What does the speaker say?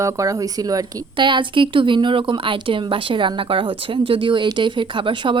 করা হয়েছিল আর কি। তাই আজকে একটু ভিন্ন রকম আইটেম বাসায় রান্না করা হচ্ছে, যদিও এই টাইপের খাবার সবার।